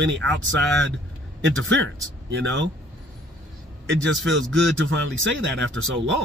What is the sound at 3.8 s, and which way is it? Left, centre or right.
Speech, right.